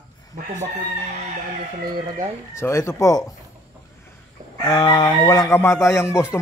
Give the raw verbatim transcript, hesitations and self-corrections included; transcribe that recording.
Bako-bako ng daan dyan sa may Ragay. So ito po. Ang walang kamatayang Boston.